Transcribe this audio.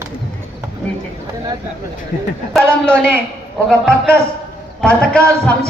కాలంలోనే ఒక పక్క పథకాలు.